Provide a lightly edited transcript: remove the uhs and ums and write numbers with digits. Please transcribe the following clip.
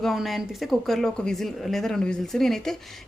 ఉన్నాయనిపిస్తే కుక్కర్లో ఒక విజిల్ లేదా 2 విజిల్స్. నేనైతే